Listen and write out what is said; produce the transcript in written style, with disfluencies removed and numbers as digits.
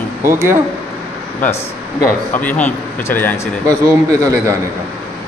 हो गया। बस बस। अभी होम पे चले जाएंगे सीधे। बस होम पे चले जाने का।